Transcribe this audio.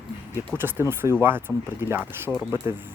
Яку частину своєї уваги цьому приділяти, що робити.